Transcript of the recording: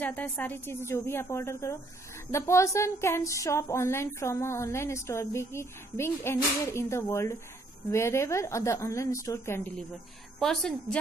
जाता है सारी चीजें जो भी आप ऑर्डर करो। The person can shop online from online store being anywhere in the world wherever the online store can deliver. Person.